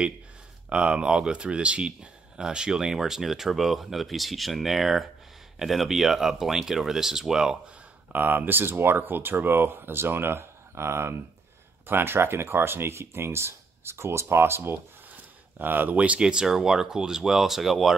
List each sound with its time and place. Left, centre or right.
0.7 s speech: centre
8.1 s speech: right
16.0 s speech: right; by 17.9 s centre